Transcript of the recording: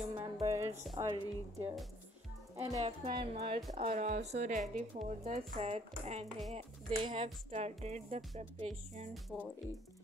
Members are there. And Afra and Mert are also ready for the set and they have started the preparation for it.